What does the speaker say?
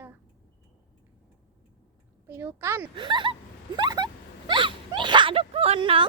ไปดูกัน นี่ค่ะทุกคนน้อง